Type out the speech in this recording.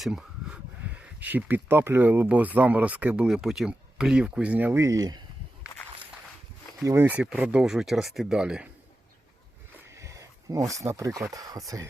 Ще підтаплювали, бо заморозки були, потім плівку зняли і вони всі продовжують рости далі. Ну, ось, наприклад, оцей.